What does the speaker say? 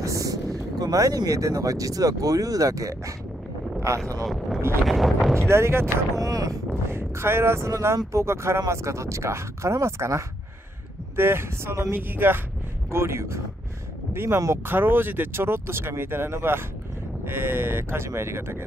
これ前に見えてるのが実は五竜岳。あ、その右ね。左が多分、帰らずの南方か唐松かどっちか。唐松かな。で、その右が五竜。で、今もうかろうじてちょろっとしか見えてないのが、鹿島槍ヶ岳。